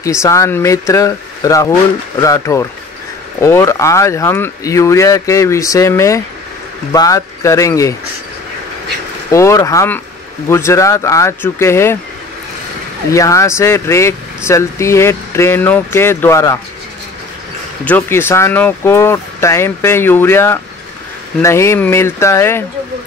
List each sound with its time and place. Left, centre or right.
0.2 s speech: centre
9.3 s speech: centre
13.1 s speech: centre
17.8 s speech: centre